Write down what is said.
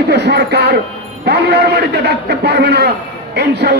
সরকার বাংলার মাটিতে থাকতে পারবে না ইনশাল্লাহ।